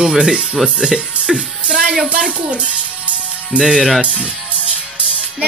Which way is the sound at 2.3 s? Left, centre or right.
Right.